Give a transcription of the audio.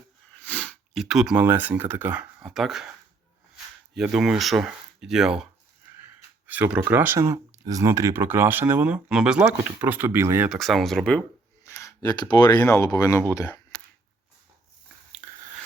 І тут малесенька така. А так, я думаю, що ідеал. Все прокрашено. Знутрі прокрашене воно. Воно без лаку, тут просто біле. Я так само зробив, як і по оригіналу повинно бути.